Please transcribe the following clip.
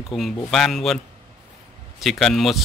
Cùng bộ van luôn. Chỉ cần một.